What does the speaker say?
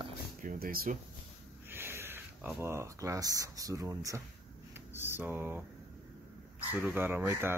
पिउँदैछु। अब क्लास सुरु हुन्छ, सो सुरु गरौँ है त।